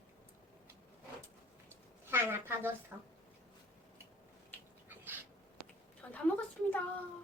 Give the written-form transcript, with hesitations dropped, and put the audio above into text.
하나 봐줬어. 전 다 먹었습니다.